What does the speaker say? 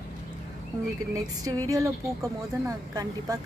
உங்களுக்கு நெக்ஸ்ட் வீடியோவில் பூக்கும் போது நான் கண்டிப்பாக.